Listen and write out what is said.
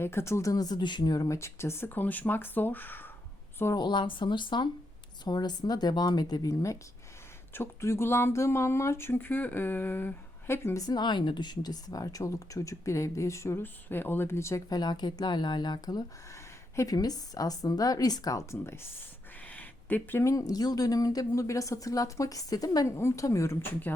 Katıldığınızı düşünüyorum açıkçası. Konuşmak zor. Zor olan sanırsam sonrasında devam edebilmek. Çok duygulandığım anlar çünkü hepimizin aynı düşüncesi var. Çoluk çocuk bir evde yaşıyoruz ve olabilecek felaketlerle alakalı hepimiz aslında risk altındayız. Depremin yıl dönümünde bunu biraz hatırlatmak istedim. Ben unutamıyorum çünkü.